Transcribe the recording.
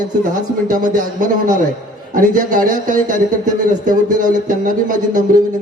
यांचं 10च मिनिटांमध्ये आगमन होणार आहे आणि ज्या गाड्या काही कार्यकर्त्यांनी रस्त्यावरती लावल्या त्यांना बी माझी नम्र विनंती.